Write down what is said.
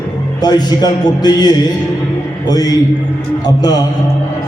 তাই শিকার করতে গিয়ে ওই আপনার।